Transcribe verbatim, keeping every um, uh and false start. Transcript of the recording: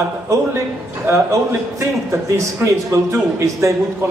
And only, uh, only thing that these screens will do is they would